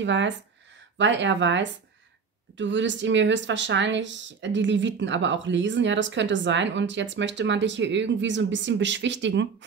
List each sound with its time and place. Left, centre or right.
0.0 s speech: right